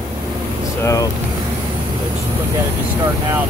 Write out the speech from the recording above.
So just look at it just starting out.